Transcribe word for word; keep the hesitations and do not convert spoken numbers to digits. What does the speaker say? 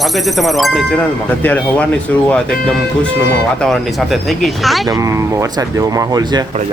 સ્વાગત છે તમારું આપણી ચેનલમાં. અત્યારે સવારની શરૂઆત એકદમ ખુશનુમા વાતાવરણની સાથે થઈ ગઈ છે. એકદમ વરસાદ જેવો માહોલ છે. આપણે.